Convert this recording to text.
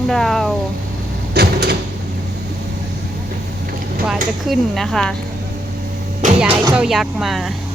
เรา กว่าจะขึ้นนะคะ ได้ย้ายเจ้ายักษ์มา